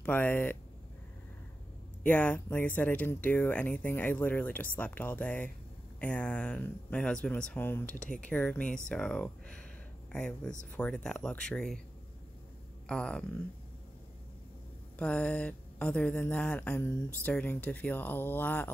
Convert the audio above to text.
But yeah, like I said, I didn't do anything. I literally just slept all day, and my husband was home to take care of me, so I was afforded that luxury. But other than that, I'm starting to feel a lot,